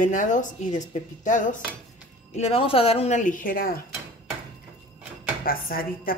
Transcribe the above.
Venados y despepitados. Y le vamos a dar una ligera pasadita.